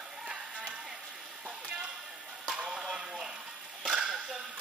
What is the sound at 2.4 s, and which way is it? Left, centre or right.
Music, centre.